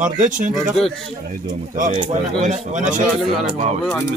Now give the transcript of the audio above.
ما رضيتش ان انت تاخد. رضيتش. عيد ومتابعة وأنا شايف. 24.